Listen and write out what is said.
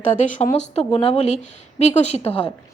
তাদের সমস্ত গুণাবলী বিকশিত হয়।